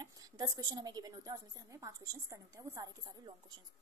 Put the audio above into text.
10 question हमें given होते हैं और उसमें से हमें 5 क्वेश्चन करने होते हैं, वो सारे के सारे लॉन्ग क्वेश्चन।